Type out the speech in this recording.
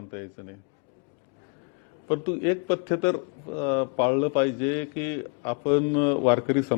म्हणता यायचं नाही. परंतु एक पथ्य तर पाळलं पाहिजे की आपण वारकरी.